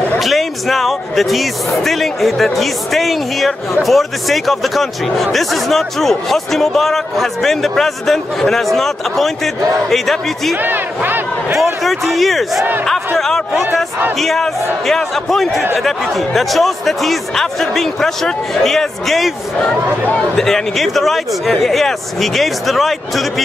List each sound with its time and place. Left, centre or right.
0.2 s speech: centre
10.5 s speech: right
11.5 s speech: centre
14.1 s speech: centre